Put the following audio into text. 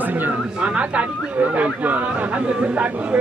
Mana ka di ki we ka na na.